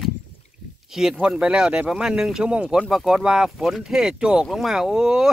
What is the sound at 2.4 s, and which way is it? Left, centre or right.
Speech, right.